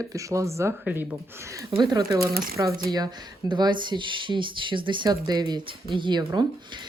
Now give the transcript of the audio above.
Пішла за хлібом. Витратила насправді я 26,69 євро.